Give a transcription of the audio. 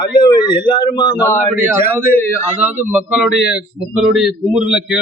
எல்லாருமா அதாவது மக்களுடைய குமுறல.